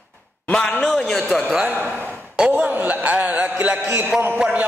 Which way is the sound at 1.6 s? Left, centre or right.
Right.